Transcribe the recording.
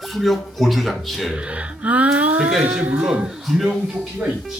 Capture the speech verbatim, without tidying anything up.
수력 보조 장치예요. 아. 그러니까 이제 물론 구명조끼가 있지.